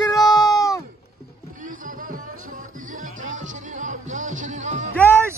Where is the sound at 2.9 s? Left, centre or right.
Right.